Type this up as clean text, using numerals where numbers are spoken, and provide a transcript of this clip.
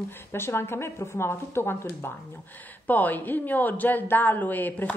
Piaceva anche a me, profumava tutto quanto il bagno. Poi il mio gel d'aloe preferito.